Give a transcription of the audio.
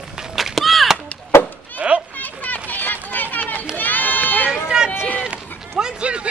Out. Stop, 2, 1, 2,